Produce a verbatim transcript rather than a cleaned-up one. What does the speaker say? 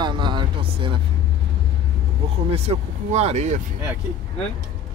Na Ayrton Senna, filho. Vou comer seu cu com areia, filho. É aqui? É.